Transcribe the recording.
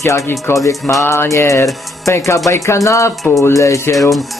Jakichkolwiek manier. Pęka bajka na pół, lesie rum.